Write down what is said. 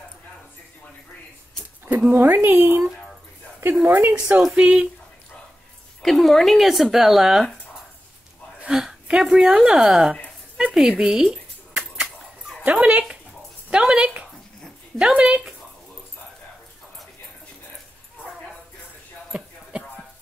Good morning. Good morning, Sophie. Good morning, Isabella. Gabriella. Hi, baby. Dominic. Dominic. Dominic.